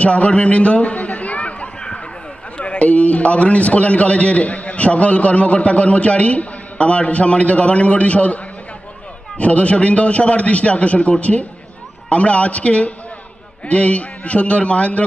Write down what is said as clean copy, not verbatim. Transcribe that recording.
সহকর্মীবৃন্দ, এই অগ্রণী স্কুল অ্যান্ড কলেজের সকল কর্মকর্তা কর্মচারী, আমার সম্মানিত গভর্নিং বডির সদস্যবৃন্দ, সবার দৃষ্টি আকর্ষণ করছি। আমরা আজকে যেই সুন্দর মহেন্দ্র।